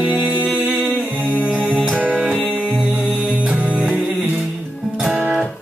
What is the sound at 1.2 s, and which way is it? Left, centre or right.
Music, right.